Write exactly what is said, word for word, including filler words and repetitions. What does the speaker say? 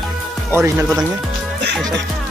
Original पतंग है ये सब।